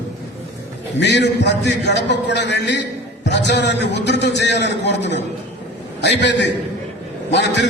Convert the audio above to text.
మీరు ప్రతి గడపకు కూడా వెళ్లి ప్రచారాన్ని ఉధృతం చేయాలని కోరుతున్నాను. అయిపోయింది మన తిరుగు.